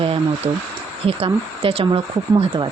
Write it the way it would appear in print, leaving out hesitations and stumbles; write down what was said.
व्यायाम होतो. हे काम त्याच्यामुळं खूप महत्त्वाचं.